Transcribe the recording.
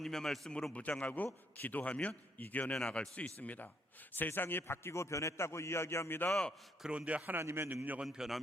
말씀으로 무장하고 기도하면 이겨내 나갈 수 있습니다. 세상이 바뀌고 변했다고 이야기합니다. 그런데 하나님의 능력은 변함이